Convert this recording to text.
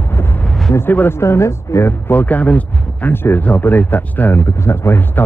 You see where the stone is? Yes. Well, Gavin's ashes are beneath that stone because that's where his